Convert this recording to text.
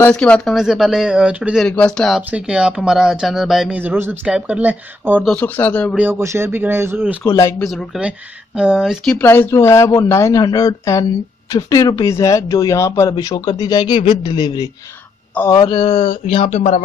इसकी बात करने से पहले छोटी सी रिक्वेस्ट है आपसे कि आप हमारा चैनल बाय मी ज़रूर सब्सक्राइब कर लें और दोस्तों के साथ वीडियो को शेयर भी करें, इसको लाइक भी ज़रूर करें। इसकी प्राइस जो है वो 950 रुपीज़ है, जो यहाँ पर अभी शो कर दी जाएगी विद डिलीवरी। और यहाँ पे हमारा।